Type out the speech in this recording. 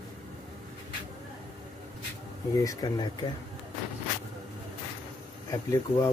ये इसका नेक है, एप्लिक हुआ।